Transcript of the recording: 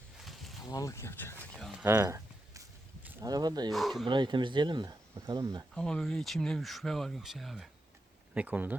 Hamallık yapacaktık ya. He. Araba da yok. Burayı temizleyelim de. Bakalım da. Ama böyle içimde bir şüphe var Göksel abi. Ne konuda?